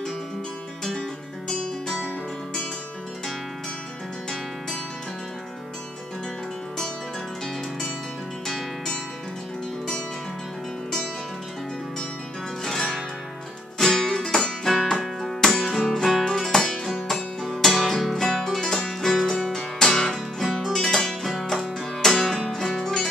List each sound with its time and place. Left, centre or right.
1.5 s music: centre
8.5 s music: centre
12.6 s music: centre